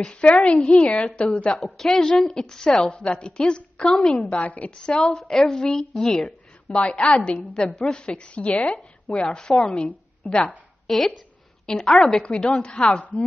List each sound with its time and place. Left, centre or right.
0.0 s a woman's voice: left
1.5 s a woman's voice: centre
2.8 s a woman's voice: left
4.2 s a woman's voice: left
4.6 s a woman's voice: centre
6.7 s a woman's voice: left
7.7 s a woman's voice: centre
8.0 s a woman's voice: left
10.9 s a woman's voice: centre